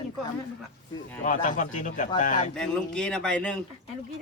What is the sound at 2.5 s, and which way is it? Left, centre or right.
Speech, centre.